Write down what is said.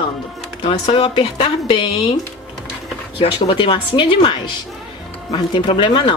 Então é só eu apertar bem, que eu acho que eu botei massinha demais, mas não tem problema não.